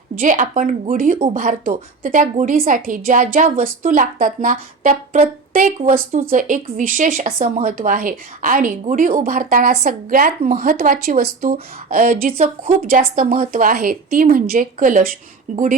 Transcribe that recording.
जे आपण गुढी उभारतो तर त्या गुढीसाठी ज्या ज्या वस्तू लागतात ना, त्या प्रत्येक वस्तूचं एक विशेष असं महत्त्व आहे. आणि गुढी उभारताना सगळ्यात महत्त्वाची वस्तू जिचं खूप जास्त महत्त्व आहे ती म्हणजे कलश. गुढी.